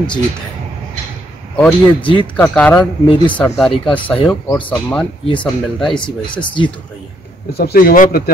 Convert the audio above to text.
जीत है और ये जीत का कारण मेरी सरदारी का सहयोग और सम्मान ये सब मिल रहा है, इसी वजह से जीत हो रही है। सबसे युवा।